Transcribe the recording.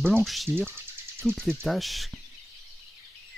Blanchir toutes les taches.